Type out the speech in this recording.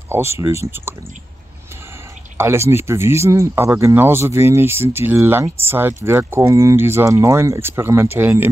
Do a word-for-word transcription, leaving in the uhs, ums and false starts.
Auslösen zu können. Alles nicht bewiesen, aber genauso wenig sind die Langzeitwirkungen dieser neuen experimentellen